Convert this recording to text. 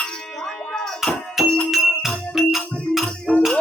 ஓஹோ.